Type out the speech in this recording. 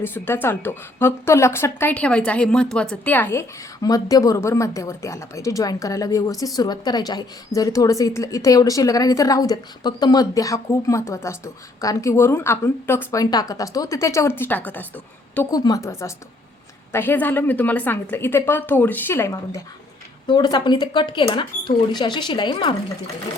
सुद्धा चालतो. फक्त लक्षात काय ठेवायचं आहे महत्त्वाचं ते आहे मध्य बरोबर मध्यावरती आला पाहिजे. जॉईन करायला व्यवस्थित सुरुवात करायची आहे. जरी थोडंसं इथलं इथे एवढं शिल्लक राहिले तर राहू देत, फक्त मध्य हा खूप महत्त्वाचा असतो, कारण की वरून आपण टक्स पॉईंट टाकत असतो, ते त्याच्यावरती टाकत असतो, तो खूप महत्त्वाचा असतो. तर हे झालं, मी तुम्हाला सांगितलं. इथे पण थोडीशी शिलाई मारून द्या. थोडंसं आपण इथे कट केलं ना, थोडीशी अशी शिलाई मारून घ्या तिथे.